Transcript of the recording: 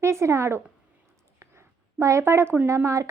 విసిరాడు. భయపడకుండా.